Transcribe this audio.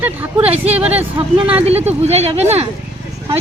ঠাকুর এসে এবারে স্বপ্ন না দিলে তো বোঝা যাবে না।